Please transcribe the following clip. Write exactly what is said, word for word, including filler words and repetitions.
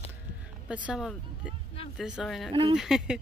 But some of th- these are not good.